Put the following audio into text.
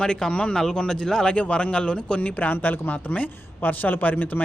ఖమ్మం, నల్గొండ జిల్లా అలాగే వరంగల్లోని కొన్ని ప్రాంతాలకు మాత్రమే వర్షాలు పరిమితం.